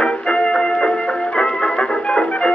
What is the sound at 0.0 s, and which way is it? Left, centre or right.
Music, left.